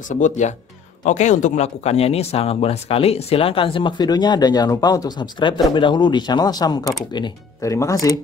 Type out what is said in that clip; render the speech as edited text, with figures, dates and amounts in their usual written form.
Tersebut ya. Oke, untuk melakukannya ini sangat mudah sekali. Silahkan simak videonya dan jangan lupa untuk subscribe terlebih dahulu di channel Sam Kapuk ini. Terima kasih.